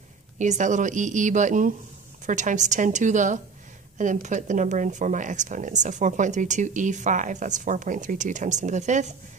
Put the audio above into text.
Use that little EE button for times 10 to the, and then put the number in for my exponent. So 4.32 E5, that's 4.32 times 10 to the fifth.